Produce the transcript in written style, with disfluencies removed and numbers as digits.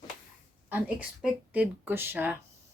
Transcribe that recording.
Unexpected ko siya.